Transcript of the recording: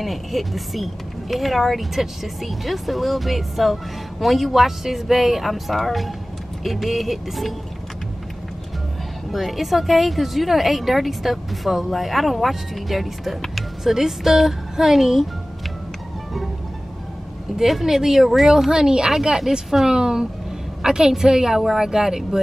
And it hit the seat. It had already touched the seat just a little bit. So when you watch this, babe, I'm sorry. It did hit the seat. But it's okay, because you done ate dirty stuff before. Like, I don't watch you eat dirty stuff. So this the honey. Definitely a real honey. I got this from, I can't tell y'all where I got it, but.